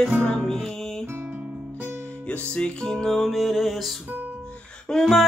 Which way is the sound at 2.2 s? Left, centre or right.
Centre.